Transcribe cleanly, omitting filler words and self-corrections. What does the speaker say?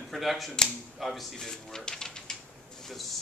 Production obviously didn't work because